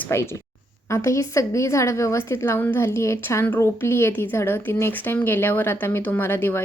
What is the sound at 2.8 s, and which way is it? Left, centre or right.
A woman's voice, left.